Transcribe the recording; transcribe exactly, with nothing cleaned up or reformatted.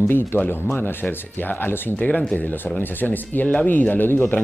Invito a los managers y a, a los integrantes de las organizaciones y en la vida, lo digo tranquilamente,